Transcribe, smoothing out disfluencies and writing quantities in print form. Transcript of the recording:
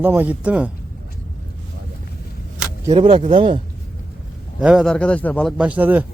Ama gitti mi? Geri bıraktı değil mi? Evet arkadaşlar, balık başladı.